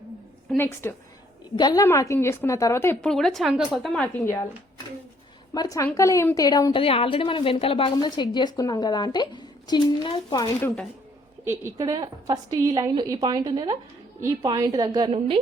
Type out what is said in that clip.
Next Galla marking చేసుకున్న తర్వాత ఎప్పుడు కూడా చంక కొలత మార్కింగ్ చేయాలి. మరి చంకలో ఏం తేడా ఉంటుంది? ఆల్రెడీ మనం వెనకాల భాగంలో చెక్ చేసుకున్నాం కదా, అంటే చిన్న పాయింట్ ఉంటుంది. ఇక్కడ ఫస్ట్ ఈ లైన్, ఈ పాయింట్ ఉంది కదా, ఈ పాయింట్ దగ్గర నుండి.